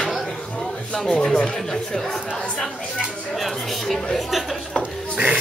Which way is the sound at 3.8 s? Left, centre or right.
Centre.